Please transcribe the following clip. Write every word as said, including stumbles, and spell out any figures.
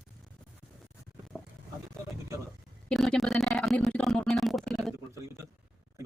ഇരുന്നൂറ്റി അമ്പത് തന്നെ. അന്ന് ഇരുന്നൂറ്റി തൊണ്ണൂറിന് നമ്മൾ കൊടുത്തിരുന്നത്.